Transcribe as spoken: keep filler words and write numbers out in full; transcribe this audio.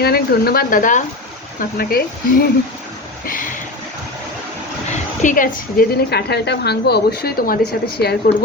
অনেক ধন্যবাদ দাদা আপনাকে। ঠিক আছে, যেদিনে কাঁঠালটা ভাঙবো অবশ্যই তোমাদের সাথে শেয়ার করব।